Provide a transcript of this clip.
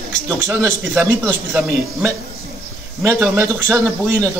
Το ξέρουν σπιθαμή προς σπιθαμή. Μέτρο μέτρο ξέρουν που είναι.